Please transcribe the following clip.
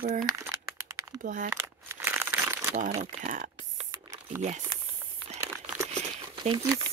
Black bottle caps. Yes. Thank you.